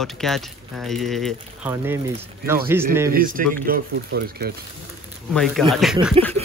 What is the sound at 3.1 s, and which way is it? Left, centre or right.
Speech, right.